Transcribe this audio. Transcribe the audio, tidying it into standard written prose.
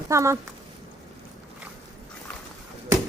Tamam.